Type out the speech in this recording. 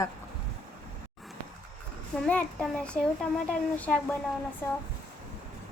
Mummy, આજ તમે સેવ ટમાટરનું શાક બનાવવાના છો?